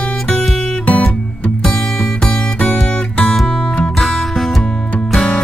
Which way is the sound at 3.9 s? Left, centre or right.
Centre.